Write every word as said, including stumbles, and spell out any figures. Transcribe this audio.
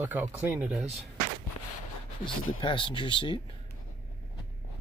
Look how clean it is. This is the passenger seat.